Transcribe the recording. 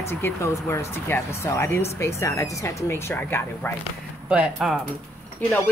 To get those words together, so I didn't space out. I just had to make sure I got it right. But you know,